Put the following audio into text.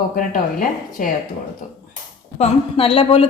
Coconut oil ചേർത്ത് കൊടുത്തു. അപ്പം നല്ലപോലെ.